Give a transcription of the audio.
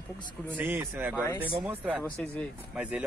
Um pouco escuro, né? Sim, agora não tem como mostrar. Pra vocês verem. Mas ele